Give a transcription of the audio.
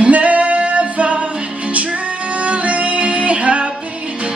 Never truly happy.